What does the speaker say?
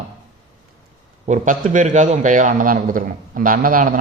ஒரு 10 பேருக்காவது உங்கள் கையால் அன்னதானம் கொடுத்துருக்கணும். அந்த அன்னதானத்தினால.